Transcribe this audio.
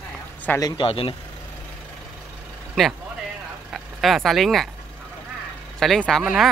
ซาเล้งจอดอยู่เนี่ย เนี่ย เออซาเล้งเนี่ย ซาเล้ง3,500